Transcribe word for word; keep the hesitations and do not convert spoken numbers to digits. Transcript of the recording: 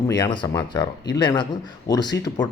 உண்மையான சமாச்சாரம். இல்லைனாக்கும் ஒரு சீட்டு போட்டு.